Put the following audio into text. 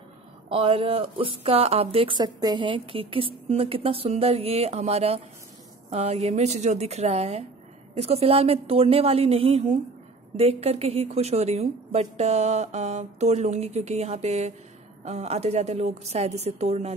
और उसका आप देख सकते हैं कि कितना सुंदर ये हमारा ये मिर्च जो दिख रहा है। इसको फ़िलहाल मैं तोड़ने वाली नहीं हूँ, देख करके ही खुश हो रही हूँ, बट तोड़ लूँगी क्योंकि यहाँ पे आते जाते लोग शायद इसे तोड़ ना।